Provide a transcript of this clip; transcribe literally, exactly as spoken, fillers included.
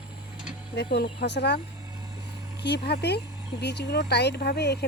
দেখুন খসড়ার কীভাবে বীজগুলো টাইটভাবে এখানে।